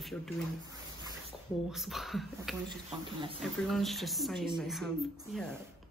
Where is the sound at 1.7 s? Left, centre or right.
Centre.